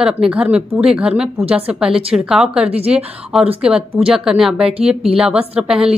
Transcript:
अपने घर में, पूरे घर में पूजा से पहले छिड़काव कर दीजिए और उसके बाद पूजा करने आप बैठिए। पीला वस्त्र पहन लीजिए।